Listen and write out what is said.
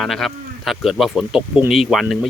นะครับ ถ้าเกิดว่าฝนตกพรุ่งนี้อีกวันหนึ่งไม่